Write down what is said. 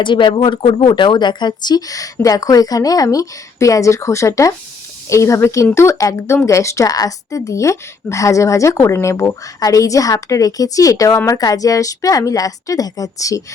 কাজে ব্যবহার করব ওটাও দেখাচ্ছি। দেখো এখানে আমি পেঁয়াজের খোসাটা এইভাবে কিন্তু একদম গ্যাসটা আস্তে দিয়ে ভাজা ভাজা করে নেব। আর এই যে হাফটা রেখেছি এটাও আমার কাজে আসবে, আমি লাস্টে দেখাচ্ছি।